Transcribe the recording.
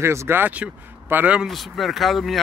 Resgate, paramos no supermercado Minha.